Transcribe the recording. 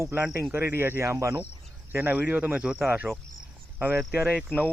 Planting કરી રહ્યા છીએ આંબાનું, જેના વિડીયો તમે જોતા હશો. હવે અત્યારે એક નવું